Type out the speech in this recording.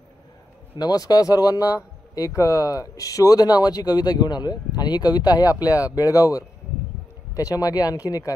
नमस्कार सर्वांना. एक शोध नावाची कविता घेऊन आलो आहे आणि ही कविता आहे आपल्या बेळगाववर. त्याच्यामागे आणखीन एक कारण.